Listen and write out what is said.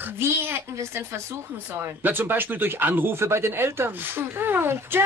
Wie hätten wir es denn versuchen sollen? Na, zum Beispiel durch Anrufe bei den Eltern.